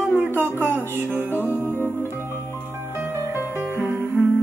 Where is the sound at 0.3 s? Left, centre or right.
Right.